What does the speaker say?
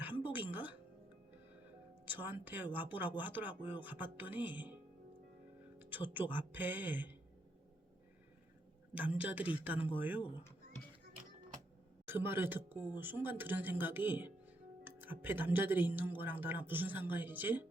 한복인가? 저한테 와보라고 하더라고요. 가봤더니 저쪽 앞에 남자들이 있다는 거예요. 그 말을 듣고 순간 들은 생각이 앞에 남자들이 있는 거랑 나랑 무슨 상관이지?